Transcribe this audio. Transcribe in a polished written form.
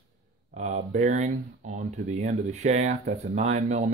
bearing onto the end of the shaft. That's a 9mm.